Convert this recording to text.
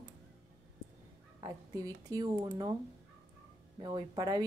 Activity 1, me voy para